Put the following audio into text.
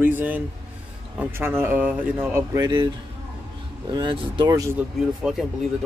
Reason I'm trying to, you know, upgrade it. Man, the doors just look beautiful. I can't believe the